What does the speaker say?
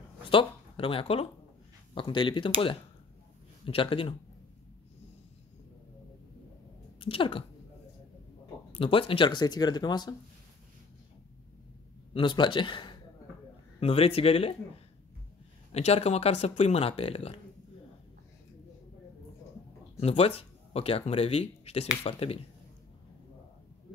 Stop! Rămâi acolo. Acum te-ai lipit în podea. Încearcă din nou. Încearcă. Nu poți? Încearcă să iei țigări de pe masă? Nu-ți place? Nu vrei țigările? Nu. Încearcă măcar să pui mâna pe ele doar. Nu poți? Ok, acum revii și te simți foarte bine.